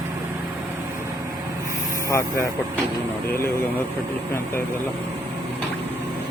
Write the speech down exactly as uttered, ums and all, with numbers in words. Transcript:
ಪಾತ್ರೆ ಕೊಟ್ಟಿದ್ವಿ ನೋಡಿ. ಎಲ್ಲಿ ಹೋಗಿ ಕಡ್ಡಿ ಕಾಣ್ತಾ ಇದೆಲ್ಲ.